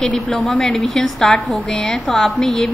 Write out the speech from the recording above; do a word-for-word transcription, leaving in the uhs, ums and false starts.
के डिप्लोमा में admission start हो गए हैं, तो आपने ये।